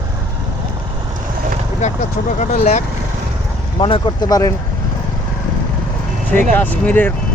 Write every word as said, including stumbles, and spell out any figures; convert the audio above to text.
এটা একটা ছোটোখাটো লেক মনে করতে পারেন, সেই কাশ্মীরের।